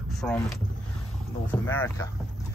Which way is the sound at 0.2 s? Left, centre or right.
Centre.